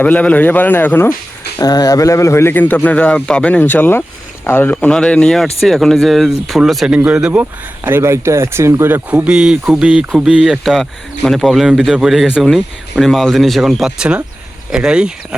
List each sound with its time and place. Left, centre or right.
0.0 s a man's voice: left
1.5 s speech: left
2.6 s a man's voice: left
3.6 s a man's voice: left
4.9 s speech: centre
6.8 s speech: centre
7.9 s speech: right
8.9 s speech: centre